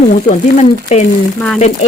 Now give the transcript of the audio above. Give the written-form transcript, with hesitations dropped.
หมูส่วนที่มันเป็น